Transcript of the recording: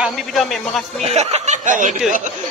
Ambil video, ambil merasmi hidup.